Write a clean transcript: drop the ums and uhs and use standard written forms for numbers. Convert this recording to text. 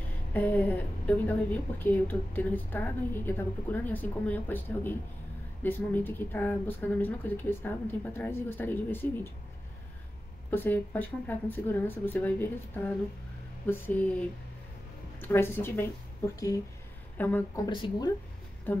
Eu vim dar o review porque eu tô tendo resultado e eu tava procurando, e assim como eu, pode ter alguém nesse momento que tá buscando a mesma coisa que eu estava um tempo atrás e gostaria de ver esse vídeo. Você pode comprar com segurança, você vai ver resultado, você vai se sentir bem, porque é uma compra segura também.